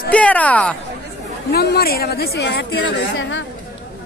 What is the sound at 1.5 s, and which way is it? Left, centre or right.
Speech, left.